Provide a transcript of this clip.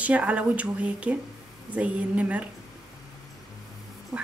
أشياء على وجهه هيك زي النمر.